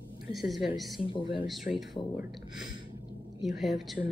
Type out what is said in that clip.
This is very simple, very straightforward. You have to